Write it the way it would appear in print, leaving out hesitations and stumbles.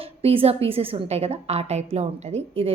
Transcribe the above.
Pizza pieces ఉంటాయి కదా, ఆ టైప్లో ఉంటుంది. ఇది.